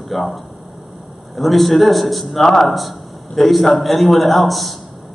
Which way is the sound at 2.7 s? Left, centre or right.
Centre.